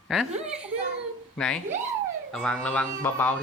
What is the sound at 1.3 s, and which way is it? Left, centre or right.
A man's voice, centre.